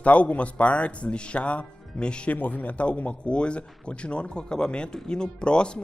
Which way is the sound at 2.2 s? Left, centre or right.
Left.